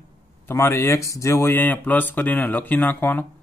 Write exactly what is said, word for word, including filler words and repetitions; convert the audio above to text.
તમારે એક્સ જે હોય અહીંયા પ્લસ કરીને લખી નાખવાનો.